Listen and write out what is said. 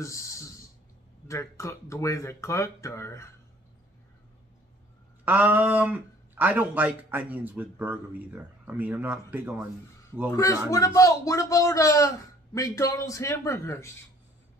They're cooked the way they're cooked, or I don't like onions with burger either. I mean, I'm not big on loads Chris, of onions. What about McDonald's hamburgers?